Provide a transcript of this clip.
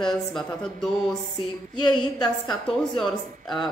Batata doce. E aí, das 14 horas